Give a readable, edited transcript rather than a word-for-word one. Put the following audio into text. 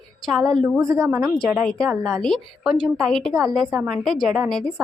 చాలా లూజ్గా మనం జడ అయితే అల్లాలి. కొంచెం టైట్గా అల్లేసామంటే జడ అనేది.